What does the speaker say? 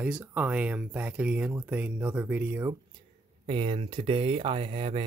Guys, I am back again with another video, and today I have